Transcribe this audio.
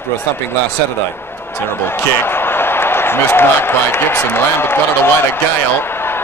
After a thumping last Saturday. Terrible kick. Missed mark by Gibson. Lambert got it away to Gale.